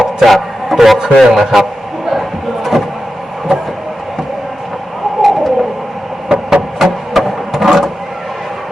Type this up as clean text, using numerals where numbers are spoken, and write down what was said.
จากตัวเครื่องนะครับ